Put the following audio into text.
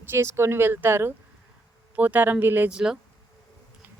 చేసుకొని వెళ్తారు పోతారం విలేజ్లో.